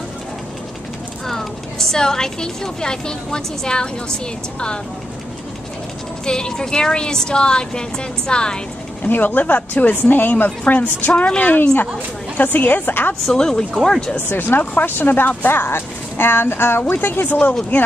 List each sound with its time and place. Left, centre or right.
1.2 s a woman's voice: centre
6.2 s speech: centre
9.0 s a woman's voice: left
12.4 s speech: left
13.3 s speech: centre
14.3 s speech: left